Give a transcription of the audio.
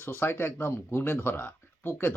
Society একদম গুণে ধরা, পোকে।